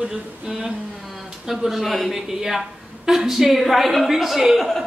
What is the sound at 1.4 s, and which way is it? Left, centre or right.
A man's voice, centre.